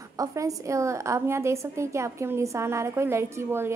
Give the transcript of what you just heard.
और फ्रेंड्स आप यहाँ देख सकते हैं कि आपके निशान आ रहा है, कोई लड़की बोल रही है।